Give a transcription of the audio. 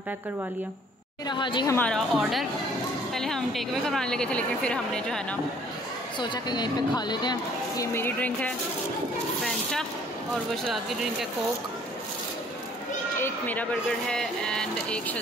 Pack करवा लिया। ये रहा जी हमारा ऑर्डर। पहले हम टेक अवे करवाने लगे थे, लेकिन फिर हमने जो है ना सोचा कि यहीं पे खा लेते हैं। ये मेरी ड्रिंक है फैंटा और वो शहजाद की ड्रिंक है कोक। एक मेरा बर्गर है एंड एक।